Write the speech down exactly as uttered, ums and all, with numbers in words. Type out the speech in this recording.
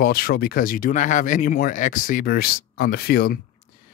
Troll because you do not have any more X-Sabers on the field.